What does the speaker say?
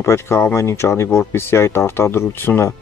Պետք է ամեն ինչ անի, որպեսզի այդ արտադրությունը։